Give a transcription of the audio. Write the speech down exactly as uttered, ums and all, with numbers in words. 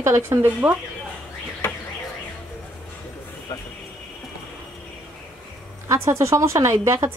Collection দেখবো। আচ্ছা আচ্ছা, সমস্যা নাই, দেখাচ্ছি।